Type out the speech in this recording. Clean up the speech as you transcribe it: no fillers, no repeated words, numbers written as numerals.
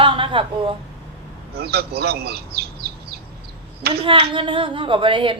องนะคะปู มันก็ตัวร่องมัน เงินห้างเงินเฮืองเขาก็บ่ได้เฮ็ด